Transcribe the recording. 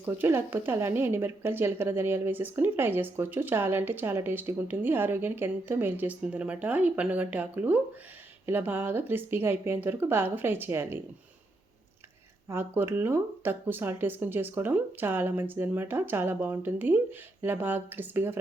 చేసుకోవచ్చు, లేకపోతే అలానే ఎండుమిరపకాయలు, జీలకర్ర, ధనియాలు వేసేసుకుని ఫ్రై చేసుకోవచ్చు. చాలా అంటే చాలా టేస్టీగా ఉంటుంది. ఆరోగ్యానికి ఎంతో మేలు చేస్తుంది అనమాట ఈ పొన్నగంటి ఆకులు. ఇలా బాగా క్రిస్పీగా అయిపోయేంత వరకు బాగా ఫ్రై చేయాలి. ఆకుకూరల్లో తక్కువ సాల్ట్ వేసుకుని చేసుకోవడం చాలా మంచిదనమాట. చాలా బాగుంటుంది. ఇలా బాగా క్రిస్పీగా.